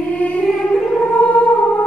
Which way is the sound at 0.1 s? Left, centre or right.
Left.